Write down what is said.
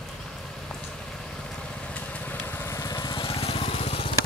(no speech)